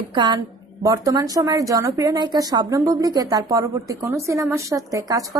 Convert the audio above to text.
খান বর্তমান সময়ের জনপ্রিয় নায়িকা শবনম বুবলীকে তার পরবর্তী কোনো সিনেমার সাথে কাজ।